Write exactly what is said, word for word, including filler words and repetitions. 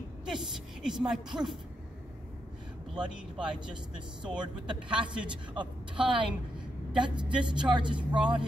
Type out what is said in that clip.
This is my proof. Bloodied by just this sword, with the passage of time, death's discharge is rotted.